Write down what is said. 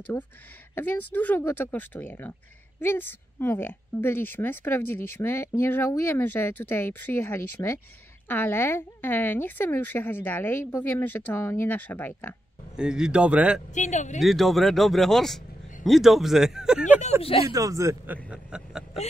Więc dużo go to kosztuje, no. Więc mówię, byliśmy, sprawdziliśmy, nie żałujemy, że tutaj przyjechaliśmy, ale nie chcemy już jechać dalej, bo wiemy, że to nie nasza bajka. Dzień dobry. Dzień dobry. Dzień dobry, dobry horse. Niedobrze. Niedobrze. Niedobrze.